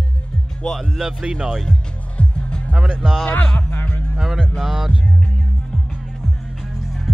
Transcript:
What a lovely night. Having it large. Shut up, Aaron. Having it large.